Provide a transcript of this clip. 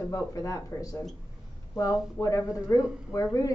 To vote for that person. Well, whatever the route, we're rooting.